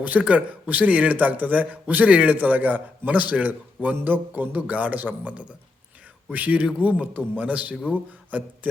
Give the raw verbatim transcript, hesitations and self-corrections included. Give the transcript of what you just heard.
ಉಸಿರು ಕ ಉಸಿರು ಏರಿಳಿತ ಆಗ್ತದೆ. ಉಸಿರು ಏರಿಳಿತದಾಗ ಮನಸ್ಸು ಏಳಿ, ಒಂದಕ್ಕೊಂದು ಗಾಢ ಸಂಬಂಧದ. ಉಸಿರಿಗೂ ಮತ್ತು ಮನಸ್ಸಿಗೂ ಅತ್ಯ.